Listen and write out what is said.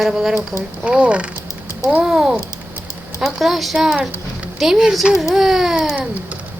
Arabalara bakalım. Oo. Oo. Arkadaşlar, demir zırhım.